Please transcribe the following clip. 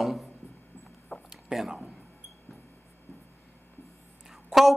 Penal. Qual